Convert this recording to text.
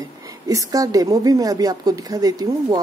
इसका डेमो भी मैं अभी आपको दिखा देती हूँ। वो।